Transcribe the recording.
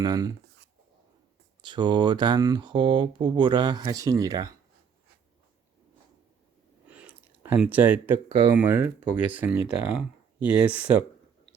조단호 부부라 하시니라. 한자의 뜻과음을 보겠습니다. 예습.